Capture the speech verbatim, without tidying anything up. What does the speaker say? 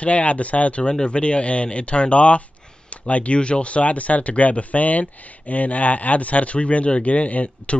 Today I decided to render a video and it turned off like usual, so I decided to grab a fan and I, I decided to re-render again and to